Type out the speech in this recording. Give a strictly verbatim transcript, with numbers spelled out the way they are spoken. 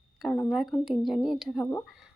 কারণ আমরা এখন তিনজনই এটা খাবো।